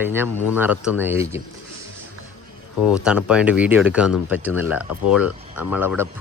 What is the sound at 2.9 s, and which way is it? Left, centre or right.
Speech, centre.